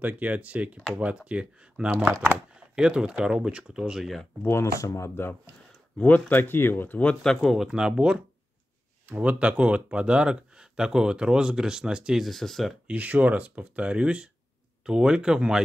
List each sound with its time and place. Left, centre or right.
0.0 s speech: right; by 4.1 s centre
4.5 s speech: left
5.9 s speech: left
7.5 s speech: centre
9.0 s speech: right; by 12.2 s centre
12.2 s speech: centre
12.8 s speech: right